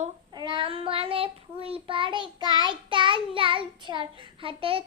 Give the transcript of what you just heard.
রামবানে ফুল পাড়ে গায়ে তার লাল শাল, হাতে।